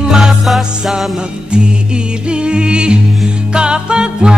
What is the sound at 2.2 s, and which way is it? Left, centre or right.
Music, right.